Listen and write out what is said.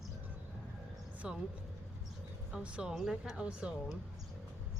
สอง เอาสองนะคะ เอาสอง